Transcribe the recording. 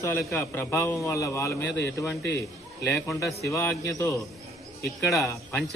తాలూకా ప్రభావం వల్ల వాళ్ళ మీద ఎటువంటి లేకుండా శివ ఆజ్ఞతో ఇక్కడ పంచ.